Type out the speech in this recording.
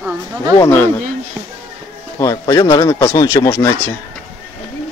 Вон рынок. Ой, пойдем на рынок, посмотрим, что можно найти.